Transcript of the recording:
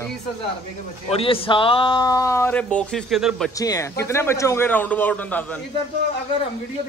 30,000 रुपए के बच्चे। और ये सारे बॉक्सेस के अंदर बच्चे हैं। कितने बच्चे होंगे राउंड अबाउट अंदाजन? इधर तो अगर हम वीडियो।